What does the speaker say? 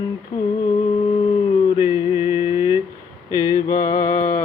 এবার।